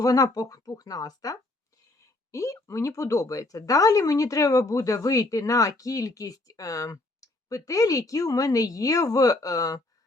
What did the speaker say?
Вона пухнаста. І мені подобається. Далі мені треба буде вийти на кількість петель, які у мене є в